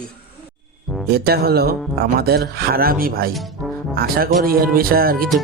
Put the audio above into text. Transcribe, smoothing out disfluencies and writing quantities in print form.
এটা হলো আমাদের হারামি ভাই। আশা করি এর বিষয়ে আর কিছু।